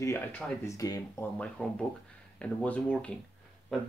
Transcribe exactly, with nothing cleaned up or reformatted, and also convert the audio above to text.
I tried this game on my Chromebook and it wasn't working. But